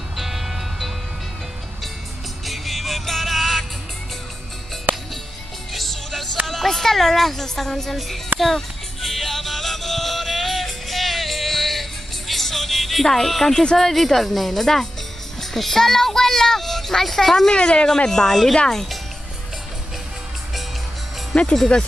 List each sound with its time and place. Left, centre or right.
0.1 s music: centre
2.4 s music: centre
4.9 s music: right
5.7 s music: centre
6.4 s speech: centre
8.4 s music: centre
13.7 s speech: centre
15.4 s child singing: centre
17.5 s speech: centre
21.3 s speech: centre